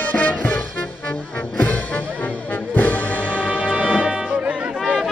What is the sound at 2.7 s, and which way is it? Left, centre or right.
Music, left.